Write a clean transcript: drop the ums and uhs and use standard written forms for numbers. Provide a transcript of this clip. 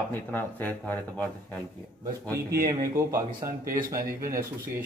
आपने इतना सेहत का हर एतबार से ख्याल किया। बस PPMA को, पाकिस्तान paste management association.